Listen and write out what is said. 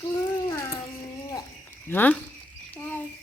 ฮะ